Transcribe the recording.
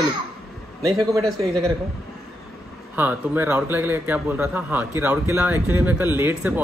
नहीं फेंको बेटा, इसको एक जगह रखो। हाँ तो मैं राउरकेला के लिए क्या बोल रहा था, हाँ कि राउरकेला एक्चुअली मैं कल लेट से।